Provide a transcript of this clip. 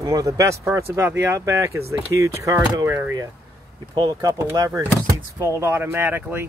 And one of the best parts about the Outback is the huge cargo area. You pull a couple levers, your seats fold automatically.